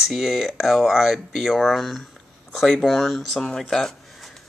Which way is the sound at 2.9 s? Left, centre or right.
Centre.